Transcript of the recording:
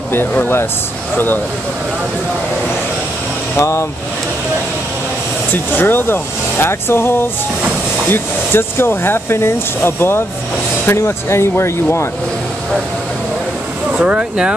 Bit or less for the to drill the axle holes, you just go half an inch above pretty much anywhere you want. So right now